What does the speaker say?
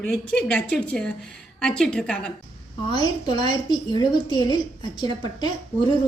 வச்சு இப்படி அச்சிட்ருக்காங்க. 1977இல் அச்சிடப்பட்ட ஒரு.